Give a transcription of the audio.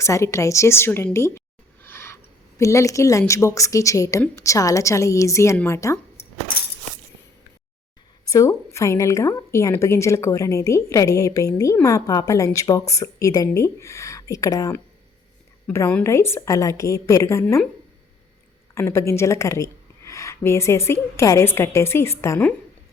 ఒకసారి ట్రై చేసి చూడండి. పిల్లలకి లంచ్ బాక్స్కి చేయటం చాలా చాలా ఈజీ అన్నమాట. సో ఫైనల్గా ఈ అనపగింజల కూర అనేది రెడీ అయిపోయింది. మా పాప లంచ్ బాక్స్ ఇదండి. ఇక్కడ బ్రౌన్ రైస్ అలాగే పెరుగన్నం, అనపగింజల కర్రీ వేసేసి క్యారేజ్ కట్టేసి ఇస్తాను.